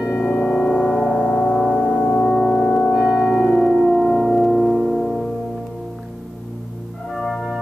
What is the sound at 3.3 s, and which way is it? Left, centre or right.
Music, centre.